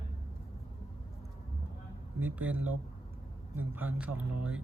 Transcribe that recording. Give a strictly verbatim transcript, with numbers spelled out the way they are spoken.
นี่เป็นลบ หนึ่งพันสองร้อย